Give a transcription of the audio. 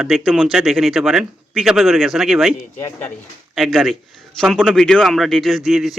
দেখতে মন চায় দেখে নিতে পারেন। পিক আপে করে গেছে নাকি ভাই? জি, এক গাড়ি। এক গাড়ি। সম্পূর্ণ ভিডিও আমরা ডিটেলস দিয়ে দিছি।